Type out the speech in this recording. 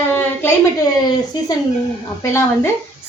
Climate season அப்போல்லாம் வந்து.